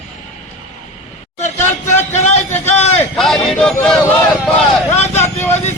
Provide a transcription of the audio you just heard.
सरकारचं करायचं काय? खाली डोकं वर पाय. या जातीवादी.